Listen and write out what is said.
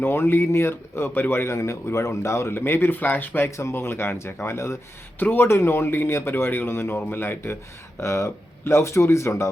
Non linear പരിപാടികൾ അങ്ങനെ ഒരുപാട് ഉണ്ടാവാറില്ല. മേ ബി ഒരു ഫ്ലാഷ് ബാക്ക് സംഭവങ്ങൾ കാണിച്ചേക്കാം, അല്ലാതെ ത്രൂ ഔട്ട് ഒരു നോൺ ലീനിയർ പരിപാടികളൊന്നും നോർമലായിട്ട് ലവ് സ്റ്റോറീസിലുണ്ടാവും.